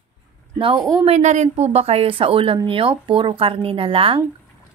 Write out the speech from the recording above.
Nauumay na rin po ba kayo sa ulam niyo? Puro karne na lang?